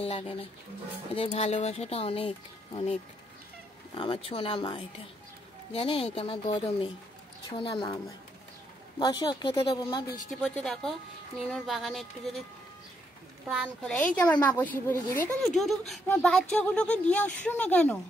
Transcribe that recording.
লাগে না, এদের ভালোবাসাটা অনেক অনেক। আমার ছোনা মা এটা, জানেন, এটা আমার বড় মেয়ে, ছোনা মা আমার। বসো, খেতে দেবো মা। বৃষ্টি পড়ছে দেখো, মিনুর বাগানে একটু যদি প্রাণ খোলে। এই যে আমার মা বসে পড়ে গেলে, এখানে আমার বাচ্চাগুলোকে নিয়ে আসছো না কেন?